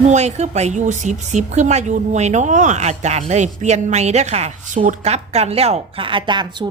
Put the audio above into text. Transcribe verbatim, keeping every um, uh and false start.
หน่วยคือไปอยู่สิบสิบคือมาอยู่หน่วยเนาะอาจารย์เลยเปลี่ยนใหม่เด้อค่ะ สูตรกลับกันแล้วค่ะ อาจารย์สูตร